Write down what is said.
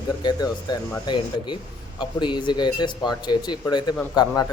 దగ్గరికి అయితే వస్తాయన్నమాట ఎండకి. అప్పుడు ఈజీగా అయితే స్పాట్ చేయొచ్చు. ఇప్పుడైతే మేము కర్ణాటక.